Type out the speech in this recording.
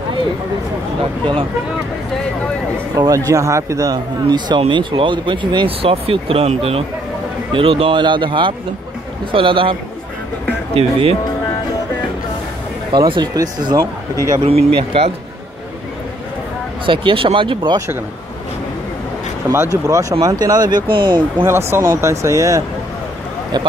Dá aquela olhadinha rápida inicialmente, logo depois a gente vem só filtrando, entendeu? Primeiro eu dou uma olhada rápida, essa olhada rápida. TV, balança de precisão, pra quem quer abrir um mini mercado. Isso aqui é chamado de brocha, galera. Chamado de brocha, mas não tem nada a ver com relação não, tá? Isso aí é pra